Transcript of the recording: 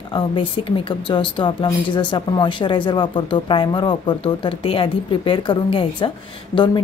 Basic makeup जो असतो आपला, म्हणजे जसं आपण मॉइश्चरायझर वापरतो, प्रायमर वापरतो, तर ते आधी प्रिपेअर करून घ्यायचं. 2 मिनिटं.